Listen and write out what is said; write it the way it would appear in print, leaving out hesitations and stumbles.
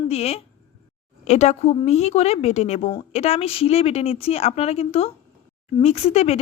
দিয়ে এটা খুব মিহি করে বেটে নেব। এটা আমি শিলে বেটে নিচ্ছি, আপনারা কিন্তু মিক্সিতে বেটে।